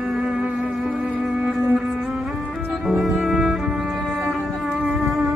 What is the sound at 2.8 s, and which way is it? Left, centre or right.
Music, centre.